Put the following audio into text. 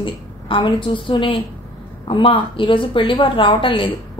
ఆమెను చూస్తూనే, అమ్మా, ఈరోజు పెళ్లివారు రావటం లేదు.